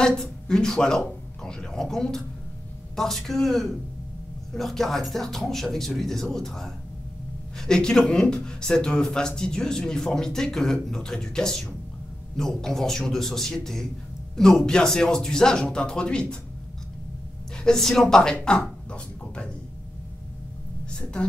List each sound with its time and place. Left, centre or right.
0.0 s a man's voice: centre
17.6 s speech: centre
20.9 s a woman's voice: centre